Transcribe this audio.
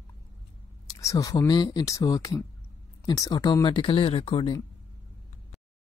So for me it's working. It's automatically recording.